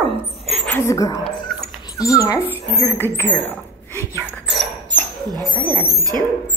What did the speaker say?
How's the girl? Yes, you're a good girl. You're a good girl. Yes, I love you too.